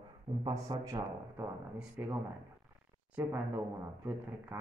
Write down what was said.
un passaggio alla volta. Guarda, mi spiego meglio. Se io prendo una, due, tre.